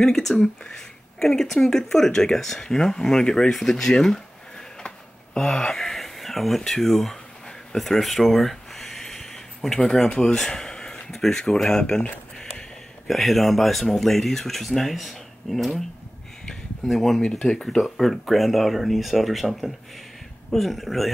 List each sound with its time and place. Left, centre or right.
0.0 s speech: centre
4.8 s a sound: centre
10.0 s speech: centre
13.0 s speech: centre
16.8 s speech: centre
17.2 s speech: centre
17.7 s speech: centre